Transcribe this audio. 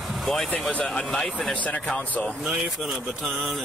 The only thing was a knife in their center console. A knife and a baton.